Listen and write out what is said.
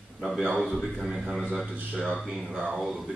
Rabbi a'udhu bika min hamazati ash-shayatin wa a'udhu.